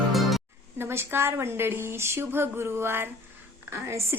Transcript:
नमस्कार मंडळी, शुभ गुरुवार. श्री.